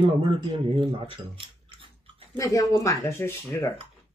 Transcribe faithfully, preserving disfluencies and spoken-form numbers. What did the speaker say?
你老妹儿的冰淇淋又拿吃了？那天我买的是十根。